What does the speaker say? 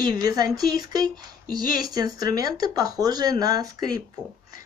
И в византийской есть инструменты, похожие на скрипку.